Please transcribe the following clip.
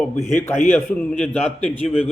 हे काही असून म्हणजे जात त्यांची वेगळी.